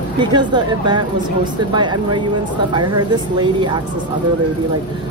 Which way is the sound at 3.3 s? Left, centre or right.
Centre.